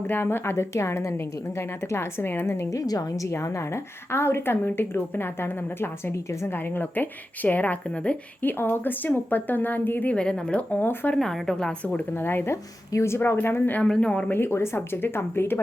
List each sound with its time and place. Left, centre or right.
0.1 s a woman's voice: left
2.6 s a woman's voice: left; by 8.2 s centre
8.4 s speech: left
11.1 s speech: centre
11.9 s a woman's voice: left
13.8 s speech: centre
14.1 s speech: centre
14.3 s a woman's voice: left